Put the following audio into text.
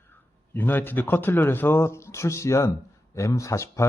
유나이티드 커틀러에서 출시한 M48